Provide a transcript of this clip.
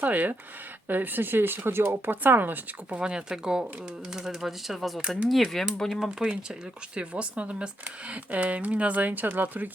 W sensie, jeśli chodzi o opłacalność kupowania tego za te 22 zł. Nie wiem, bo nie mam pojęcia, ile kosztuje wosk, natomiast mi na zajęcia dla trójki.